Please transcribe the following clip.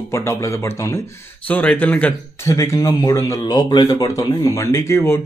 Super టాప్లు అయితే పడుతుంది. So రైతులకి అత్యధికంగా 300 లోపల అయితే పడుతుంది. ఇంకా మండికి.